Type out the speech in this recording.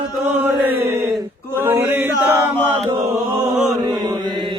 তোরে করিতাম আদর।